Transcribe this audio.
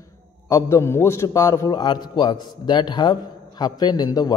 Of the most powerful earthquakes that have happened in the world.